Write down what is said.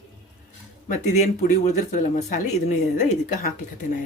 ಮತ್ತು ಇದೇನು ಪುಡಿ ಉಳಿದಿರ್ತದಲ್ಲ ಮಸಾಲೆ, ಇದನ್ನು ಏನಿದೆ ಇದಕ್ಕೆ ಹಾಕ್ಲಿಕ್ಕತ್ತೆ ನಾ.